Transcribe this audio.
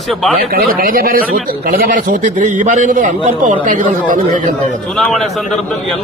ಬಹಳ ಕಳೆದ ಬಾರಿ ಸೋತಿದ್ರಿ, ಈ ಬಾರಿ ಏನಾದ್ರು ಅನುಕಂಪ ವರ್ಕ್ ಆಗಿದೆ ಅನ್ಸುತ್ತೆ ನಿಮ್ಗೆ, ಹೇಗೆ ಅಂತ ಹೇಳೋದು? ಚುನಾವಣೆ ಸಂದರ್ಭದಲ್ಲಿ.